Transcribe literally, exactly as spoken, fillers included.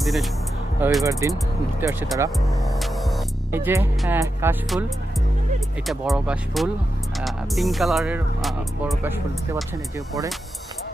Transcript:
দিনে রবিবার দিন ঘুরতে আসছে তারা। এই যে হ্যাঁ কাশফুল, এটা বড় কাশফুল, পিঙ্ক কালারের বড় কাশফুল দেখতে পাচ্ছেন এই যে উপরে।